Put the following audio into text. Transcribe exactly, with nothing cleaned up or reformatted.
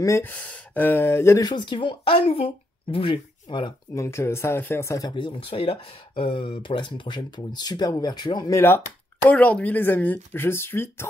Mais il euh, y a des choses qui vont à nouveau bouger. Voilà, donc euh, ça va faire, ça va faire plaisir. Donc soyez là euh, pour la semaine prochaine pour une superbe ouverture. Mais là, aujourd'hui les amis, je suis trop